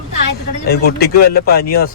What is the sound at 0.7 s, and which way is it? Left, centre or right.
Speech, left.